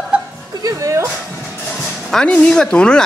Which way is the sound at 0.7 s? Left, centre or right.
Right.